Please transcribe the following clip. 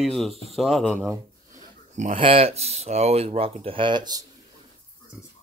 So I don't know. My hats, I always rock with the hats.